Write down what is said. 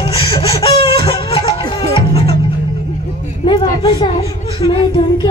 मैं वापस मैं ढूंढ के।